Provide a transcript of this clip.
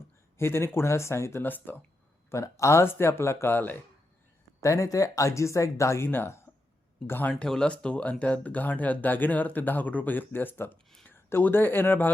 हे त्याने कुणाला सांगितलं नसतं, पण आज ते आपल्याला कळालंय. त्याने त्या आजीचा एक दागिना गहाण ठेवला असतो आणि त्या गहाण ठेवल्या दागिन्यावर ते 10 कोटी रुपये घेतले असतात. तर उद्या येणाऱ्या भागात.